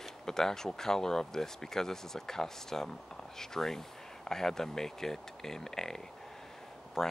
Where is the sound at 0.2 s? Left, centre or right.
Centre.